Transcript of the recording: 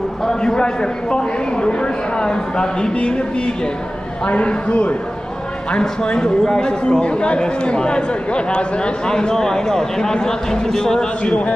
You guys have fucked me numerous times about me being a vegan. I am good. I'm trying to order my food. You guys are good. It has nothing I know. It has nothing to do with us. You don't have.